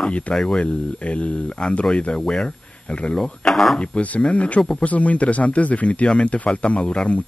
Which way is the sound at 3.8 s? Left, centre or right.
Left.